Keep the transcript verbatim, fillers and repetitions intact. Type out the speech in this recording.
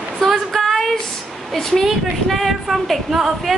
So what's up guys, it's me Krishna here from Techno Affair.